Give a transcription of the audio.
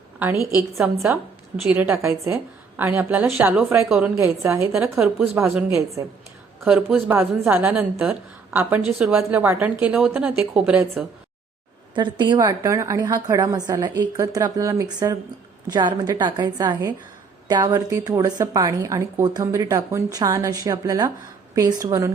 आणि 1 चमचा जिरे टाकायचे आणि आपल्याला शॅलो फ्राय करून घ्यायचं आहे. त्याला खरपूस भाजून घ्यायचं आहे. खरपूस भाजून झाल्यानंतर आपण जे सुरुवातीला वाटण केलं होतं ना ते खोबऱ्याचं, तर ते वाटण आणि हा खडा मसाला एकत्र आपल्याला मिक्सर जारमध्ये टाकायचा आहे. त्यावरती थोडंसं पाणी आणि कोथिंबीर टाकून छान अशी आपल्याला पेस्ट बनवून.